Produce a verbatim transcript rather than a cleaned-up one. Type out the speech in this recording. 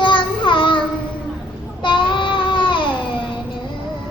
องธรรม แต่ เนิ่